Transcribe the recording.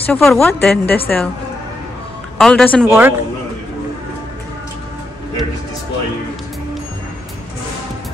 So for what then they sell? All doesn't work? Oh, none of these work. They're just display units.